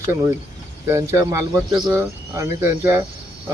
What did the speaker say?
होईल, त्यांच्या मालमत्तेचं आणि त्यांच्या.